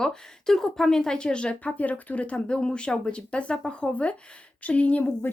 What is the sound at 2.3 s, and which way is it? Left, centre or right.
Speech, centre.